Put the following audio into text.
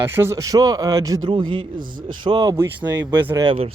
А що G2, що обычный без реверсу?